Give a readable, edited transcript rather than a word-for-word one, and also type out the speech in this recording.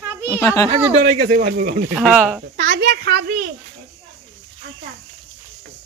আগে ডরাই গেছে। হ্যাঁ। তাবিয়া খাবি। আচ্ছা।